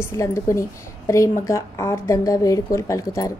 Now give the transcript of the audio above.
అందుకుని ప్రేమగా ఆర్దంగా వేడుకోలు పలుకుతారు.